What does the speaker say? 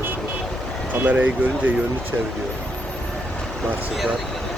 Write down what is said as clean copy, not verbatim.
Kamerayı görünce yönünü çeviriyor. Mahsudlar.